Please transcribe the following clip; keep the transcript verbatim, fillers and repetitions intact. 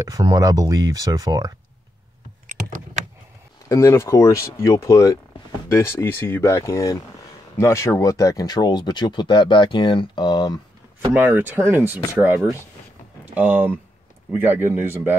From what I believe so far. And then of course you'll put this E C U back in. Not sure what that controls, but you'll put that back in. Um, for my returning subscribers, um, we got good news and bad.